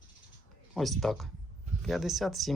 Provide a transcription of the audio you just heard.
Ось так. 57.